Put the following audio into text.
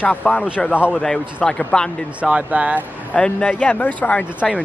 Our final show of the holiday, which is like a band inside there. And yeah, most of our entertainment.